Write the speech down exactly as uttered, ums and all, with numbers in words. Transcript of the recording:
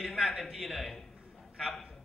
ข้างหน้าเต็มที่เลย ครับ.